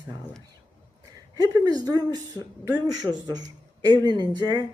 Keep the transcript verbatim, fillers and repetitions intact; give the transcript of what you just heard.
Sağlar. Hepimiz duymuş, duymuşuzdur. Evlenince.